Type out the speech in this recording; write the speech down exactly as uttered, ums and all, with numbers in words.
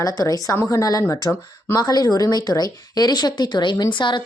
நலத்துறை, சமூக நலன் மற்றும் மகளிர் உரிமைத்துறை, எரிசக்தித்துறை, மின்சார.